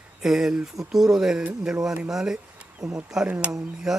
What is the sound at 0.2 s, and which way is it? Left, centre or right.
Speech, centre.